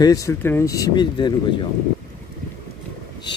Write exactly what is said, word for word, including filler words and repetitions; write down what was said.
했을 때는 십 일이 되는 거죠.